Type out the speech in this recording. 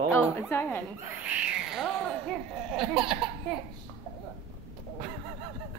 Oh, sorry, honey. Oh, here, here, here.